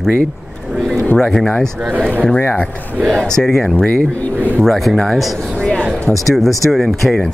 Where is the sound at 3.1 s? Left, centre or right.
Centre.